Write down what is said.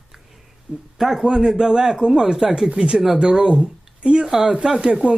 Так вони далеко, може, так як віці на дорогу. А так як.